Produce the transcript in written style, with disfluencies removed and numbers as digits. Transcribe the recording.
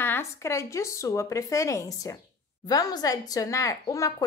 Máscara de sua preferência. Vamos adicionar uma